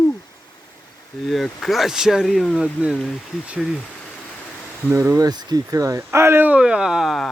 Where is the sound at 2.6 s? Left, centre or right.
Centre.